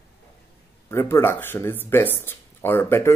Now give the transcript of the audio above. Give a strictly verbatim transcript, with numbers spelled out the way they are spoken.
reproduction is best or better.